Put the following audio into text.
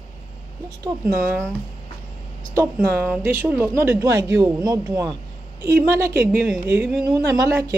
No, stop now. Stop now. Dey show love. No dey do am again o. No do am. I ma like egbe mi, emwi ne u na, I ma like.